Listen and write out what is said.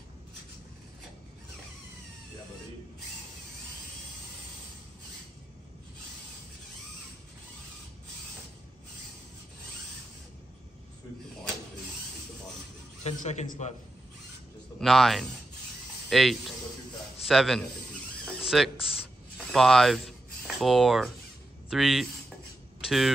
Yeah, buddy. Sweep the body, please. Sweep the body, please. 10 seconds left. Just the body. 9, 8, 7, 6, 5, 4, 3, 2.